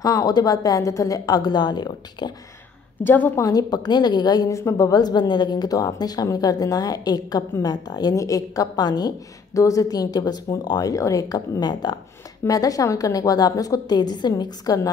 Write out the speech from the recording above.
हाँ, उसके बाद पैन के ਥੱਲੇ ਅੱਗ ਲਾ लियो, ठीक है। जब वो पानी पकने लगेगा, यानी उसमें बबल्स बनने लगेंगे, तो आपने शामिल कर देना है 1 कप मैदा, यानी 1 कप पानी, 2 से 3 table spoon oil और 1 कप मैदा। मैदा शामिल करने के बाद आपने उसको तेज़ी से मिक्स करना।